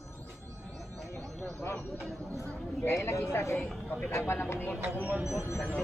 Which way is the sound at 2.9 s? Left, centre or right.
Left.